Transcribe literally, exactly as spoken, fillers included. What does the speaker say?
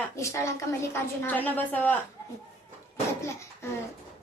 ನಿಷ್ಕಳಂಕ ಮಲ್ಲಿಕಾರ್ಜುನ. ಚನ್ನಬಸವ. ಕಪಿಲ. ಆ,